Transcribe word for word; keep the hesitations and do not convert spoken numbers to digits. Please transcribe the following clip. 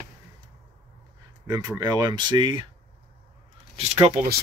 Them from L M C. Just a couple of the